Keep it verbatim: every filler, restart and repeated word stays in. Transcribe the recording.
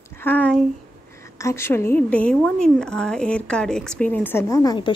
Hi, actually day one in Yercaud எக்ஸ்பீரியன்ஸை தான் நான் இப்போ.